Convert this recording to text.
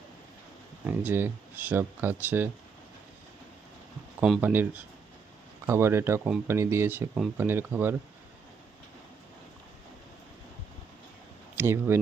এই যে সব খাচ্ছে। কোম্পানির খাবার, এটা কোম্পানি দিয়েছে, কোম্পানির খাবার। এইভাবে।